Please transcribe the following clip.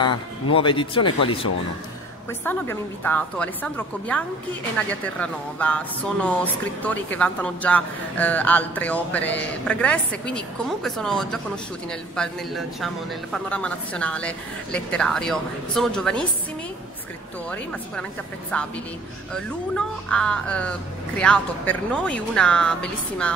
Nuova edizione quali sono? Quest'anno abbiamo invitato Alessandro Cobianchi e Nadia Terranova, sono scrittori che vantano già altre opere pregresse, quindi comunque sono già conosciuti diciamo, nel panorama nazionale letterario. Sono giovanissimi scrittori, ma sicuramente apprezzabili. L'uno ha creato per noi una bellissima